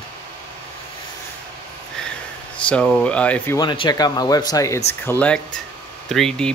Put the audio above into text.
So if you want to check out my website, it's collect3d.